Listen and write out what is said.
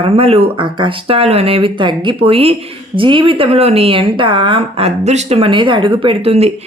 కర్మలు, ఆ కష్టాలు అనేవి తగ్గిపోయి జీవితంలో నీ ఎంట అదృష్టం అనేది అడుగు పెడుతుంది.